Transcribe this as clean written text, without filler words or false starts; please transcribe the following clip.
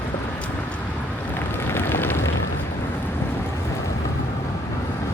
(no speech)